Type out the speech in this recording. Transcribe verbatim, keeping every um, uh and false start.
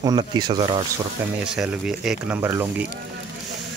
उनतीस हज़ार आठ सौ रुपये में ये सेल हुई है, एक नंबर लौंगी।